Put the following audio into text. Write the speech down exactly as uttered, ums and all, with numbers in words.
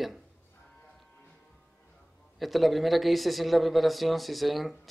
Bien. Esta es la primera que hice sin la preparación. Si se ven,